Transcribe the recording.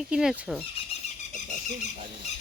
কিনেছো?